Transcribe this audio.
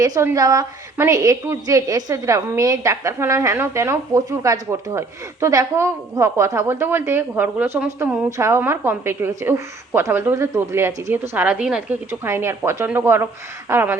Ration যাওয়া, মানে A to Z এসে মেয়ের ডাক্তারখানা হেন তেন প্রচুর কাজ করতে হয়। তো দেখো কথা বলতে বলতে ঘরগুলো সমস্ত মুছাও আমার কমপ্লিট হয়ে গেছে। উফ, কথা বলতে বলতে তোতলে আছি, যেহেতু সারাদিন আজকে কিছু খাইনি আর প্রচণ্ড গরম, আর আমাদের।